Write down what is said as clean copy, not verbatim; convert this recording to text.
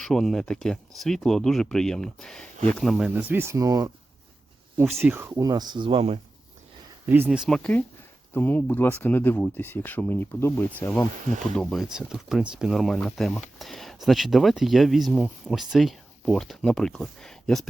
Приглушене таке світло, дуже приємно, як на мене. Звісно, у всіх у нас з вами різні смаки, тому, будь ласка, не дивуйтесь, якщо мені подобається, а вам не подобається. То, в принципі, нормальна тема. Значить, давайте я візьму ось цей порт, наприклад. Я